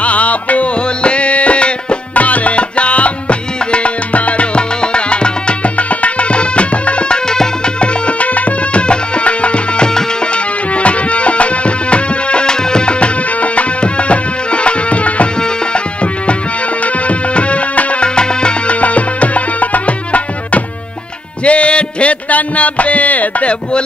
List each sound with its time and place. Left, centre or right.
0.0 s music: left
1.0 s music: left
2.1 s music: left
4.6 s music: left
7.2 s music: left
7.8 s music: left
8.8 s music: left
12.4 s music: left
13.0 s music: left